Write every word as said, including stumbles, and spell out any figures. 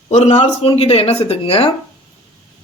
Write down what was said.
ஒரு நாலு ஸ்பூன் கிட்ட எண்ணெய் சேர்த்துக்குங்க.